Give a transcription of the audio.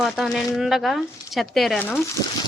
నిండగా చెత్త ఏరాను.